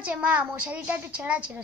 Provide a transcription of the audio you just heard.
মা, মশারিটা একটু ছেঁড়া ছিল।